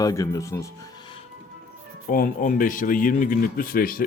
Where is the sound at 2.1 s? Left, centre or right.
Left.